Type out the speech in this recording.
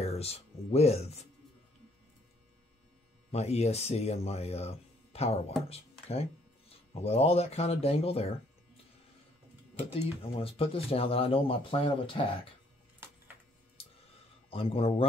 With my ESC and my power wires. Okay, I'll let all that kind of dangle there. I'm going to put this down. Then I know my plan of attack. I'm going to